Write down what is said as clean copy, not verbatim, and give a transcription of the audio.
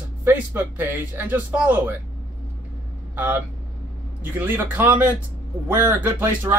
Facebook page and just follow it. You can leave a comment where a good place to ride.